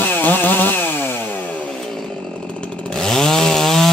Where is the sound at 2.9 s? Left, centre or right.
Centre.